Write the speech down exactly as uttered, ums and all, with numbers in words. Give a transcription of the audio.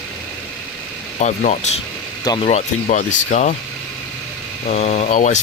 I've not done the right thing by this car. Uh, I always